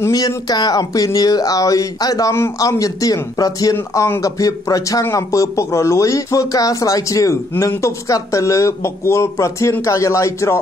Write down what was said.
មានការអំពាវនាវឲ្យឯកឧត្តមអំយន្ទៀងប្រធានអង្គភាពប្រឆាំងអំពើពុករលួយធ្វើការស្រាវជ្រាវនិងទប់ស្កាត់ទៅលើបុគ្គលប្រធានការិយាល័យច្រក។